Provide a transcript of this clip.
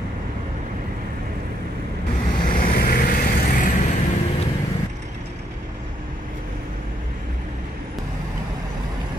(no speech)